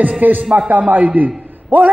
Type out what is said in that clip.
Kes-kes mahkamah ini. Boleh.